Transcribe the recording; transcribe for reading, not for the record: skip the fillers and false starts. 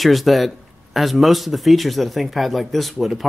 That has most of the features that a ThinkPad like this would, apart